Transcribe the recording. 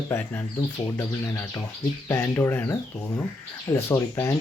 Pattern. ഇതും 499 ആട്ടോ. വിത്ത് പാൻറ്റോടെയാണ് തോന്നുന്നു. അല്ല, സോറി, പാൻറ്.